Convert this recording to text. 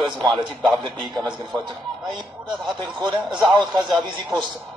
ማለት እዩ። ብልቢ ከመስግን ፈቱ። ናይ መወዳእታ ሕቶይ ክትከውን እያ። እዚ ዓወትካ እዚ ኣብ ኢዚ ፖስት።